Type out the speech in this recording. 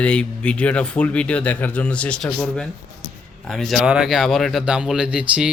এই ভিডিওটা full video দেখার জন্য চেষ্টা করবেন। আমি যাওয়ার আগে আবার এটা দাম বলে দিচ্ছি।